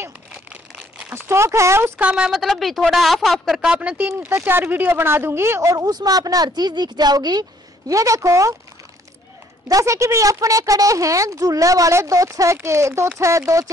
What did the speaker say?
Stock है उसका मैं मतलब भी थोड़ा हाफ हाफ करके आपने 3 से 4 वीडियो बना दूंगी और उसमें आपने हर चीज दिख जाओगी। ये देखो जैसे कि भी अपने कड़े हैं झूले वाले 2-6 के, 2-6 2-4।